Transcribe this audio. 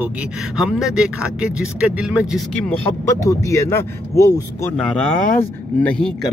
होगी। हमने देखा कि जिसके दिल में जिसकी मोहब्बत होती है ना, वो उसको नाराज़ नहीं।